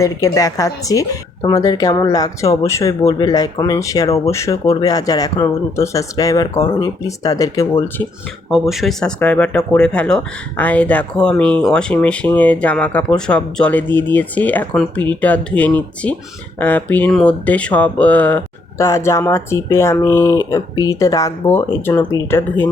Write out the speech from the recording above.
তোমাদেরকে দেখাচ্ছি। তোমাদের কেমন লাগছে অবশ্যই বলবে, like comment share অবশ্যই করবে। আর যারা এখনও পর্যন্ত সাবস্ক্রাইবার করোনি প্লিজ তাদেরকে বলছি অবশ্যই সাবস্ক্রাইবারটা করে ফেলো। আর এই দেখো আমি ওয়াশিং মেশিনে জামা কাপড় সব জলে দিয়ে দিয়েছি, এখন পিঁড়িটা ধুয়ে নিচ্ছি। পিঁড়ির মধ্যে সব তা জামা চিপে আমি পিঁড়িতে রাখবো, এর জন্য পিঁড়িটা ধুয়ে।